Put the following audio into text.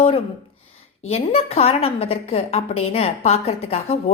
என்ன காரணம் அதற்கு அப்படின்னு பார்க்கறதுக்காக.